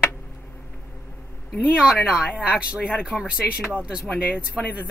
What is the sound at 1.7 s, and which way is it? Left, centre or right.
Speech, centre.